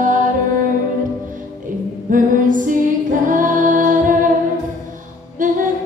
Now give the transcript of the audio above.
Gathered, in mercy gathered.